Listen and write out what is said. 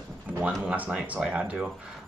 One last night, so I had to.